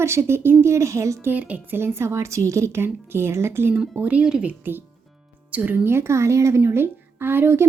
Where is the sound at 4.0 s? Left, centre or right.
Right.